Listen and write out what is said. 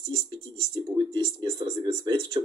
Из 50 будет 10 мест разыгрываться. Понимаете, в чем